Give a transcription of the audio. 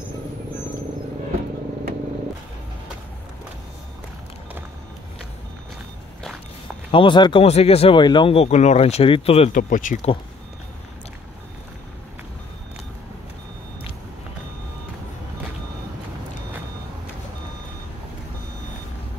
Vamos a ver cómo sigue ese bailongo con los rancheritos del Topo Chico.